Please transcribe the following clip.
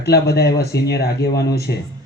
આટલા બધા એવા સિનિયર આગેવાનો છે.